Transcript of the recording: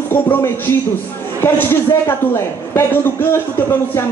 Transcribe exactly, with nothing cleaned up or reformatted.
Comprometidos. Quero te dizer, Catulé, pegando o gancho do teu pronunciamento,